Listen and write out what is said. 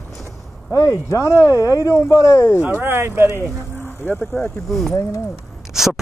Hey, Johnny, how you doing, buddy? All right, buddy. You got the cracky boot hanging out.